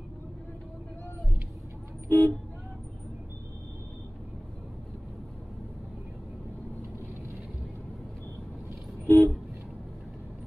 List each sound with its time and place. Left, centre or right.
2.0 s vehicle: left
9.0 s vehicle: left